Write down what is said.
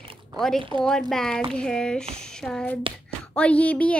और एक और बैग है शायद, और ये भी है।